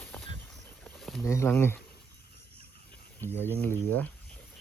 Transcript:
นี่หลังนี่ เหยื่อยังเหลือ